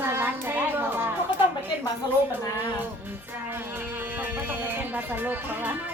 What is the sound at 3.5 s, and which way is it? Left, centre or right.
Speech, right.